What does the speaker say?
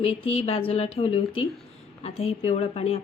मेथी बाजूला ठेवली होती. आता हे पिवळं पाणी.